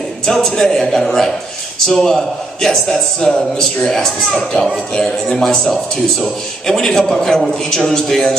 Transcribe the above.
Until today, I got it right. So, yes, that's Mr. Asmus helped out with there, and then myself, too. So, and we did help out kind of with each other's bands.